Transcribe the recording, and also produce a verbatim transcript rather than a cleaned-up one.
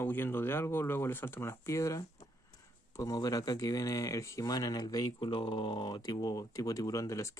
Huyendo de algo, luego le saltan unas piedras. Podemos ver acá que viene el He-Man en el vehículo tipo, tipo tiburón del.